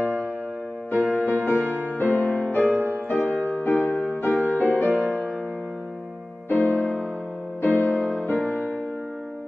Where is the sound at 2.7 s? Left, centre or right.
Right.